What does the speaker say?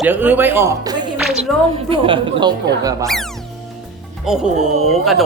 เดี๋ยวอื้อไม่ออก เมื่อกี้มันโล่งโปร่ง โล่งโปร่งสบาย โอ้โหกระโดด